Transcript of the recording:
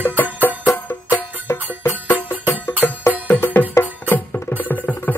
(no speech)